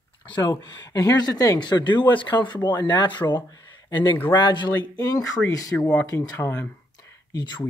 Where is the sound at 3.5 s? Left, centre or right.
Left.